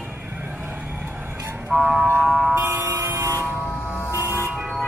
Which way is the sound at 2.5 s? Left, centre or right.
Right.